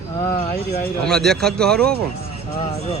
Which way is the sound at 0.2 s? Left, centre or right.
Centre.